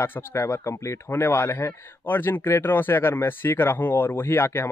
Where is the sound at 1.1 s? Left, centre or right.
Left.